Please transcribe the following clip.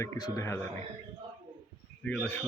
কিছু দেখা যায় না। ঠিক আছে।